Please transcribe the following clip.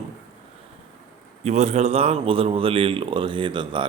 இவர்கள்தான் முதன் முதலில் வருகை தந்தார்.